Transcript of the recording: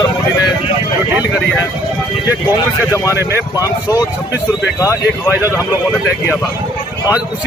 मोदी ने जो डील करी है, ये कांग्रेस के जमाने में 526 रुपए का एक हवाई जहाज हम लोगों ने तय किया था। आज उसी।